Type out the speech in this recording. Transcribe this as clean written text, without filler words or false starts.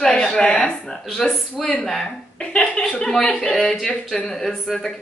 Szczerze, że słynę wśród moich dziewczyn z takiego.